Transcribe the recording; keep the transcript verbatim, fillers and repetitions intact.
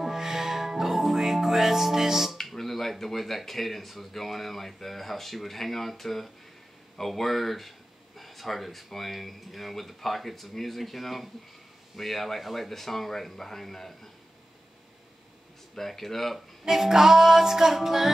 No regrets this. Really like the way that cadence was going in like that, how she would hang on to a word. It's hard to explain, you know, with the pockets of music, you know. But yeah, I like I like the songwriting behind that. Let's back it up. If God's got a plan.